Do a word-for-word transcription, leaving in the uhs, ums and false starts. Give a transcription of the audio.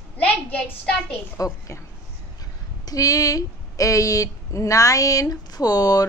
Let's get started. Okay. Three eight nine four.